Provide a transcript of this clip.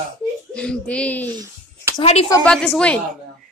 Indeed. So how do you feel about this win?